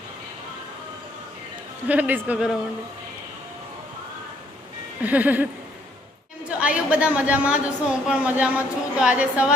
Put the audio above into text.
Disco કરવા માંડે. કેમ છો? આયુ બધા મજામાં જ હશો? હું પણ મજામાં છું. તો આજે સવાર